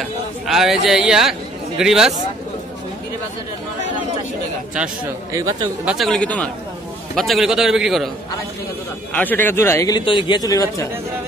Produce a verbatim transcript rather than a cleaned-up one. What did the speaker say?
আর এই যে ইয়া গিরিবাস চারশো। এই বাচ্চা বাচ্চাগুলি কি তোমার? বাচ্চাগুলি কত করে বিক্রি করো? আড়াইশো টাকা জোড়া। এগুলি তো গিয়াচুলির বাচ্চা।